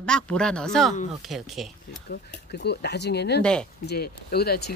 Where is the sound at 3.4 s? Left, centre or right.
Centre.